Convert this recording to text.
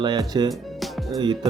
याचे इतर.